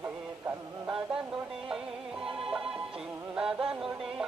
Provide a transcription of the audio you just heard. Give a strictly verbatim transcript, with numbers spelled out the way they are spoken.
ಕನ್ನಡ ನುಡಿ, ಚಿನ್ನದ ನುಡಿ.